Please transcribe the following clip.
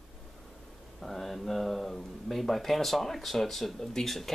And made by Panasonic, so it's a decent